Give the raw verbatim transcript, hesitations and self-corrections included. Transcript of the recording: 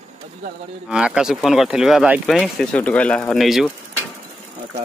ହଁ, ଆକାଶକୁ ଫୋନ୍ କରିଥିଲି ବା ବାଇକ୍ ପାଇଁ, ସେ ସେଇଠୁ କହିଲା ହଁ ନେଇଯିବୁ।